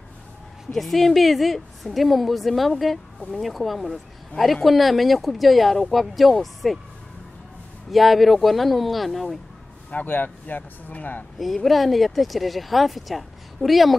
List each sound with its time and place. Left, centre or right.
0.7 s speech: centre
7.9 s speech: centre
9.8 s speech: left
11.3 s speech: centre